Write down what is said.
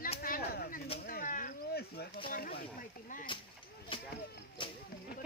รักษาเรามันนั่นอยู่แต่ว่า สวยกว่า ตอนเขาสิไปสิมา